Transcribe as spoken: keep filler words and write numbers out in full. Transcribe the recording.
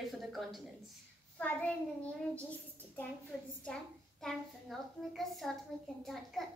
For the continents. Father, in the name of Jesus, to thank for this time, thank for North America, South America, Antarctica.